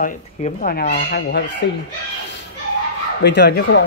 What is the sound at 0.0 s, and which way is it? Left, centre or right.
Speech, left.